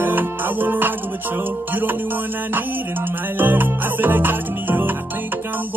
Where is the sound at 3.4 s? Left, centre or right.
Right.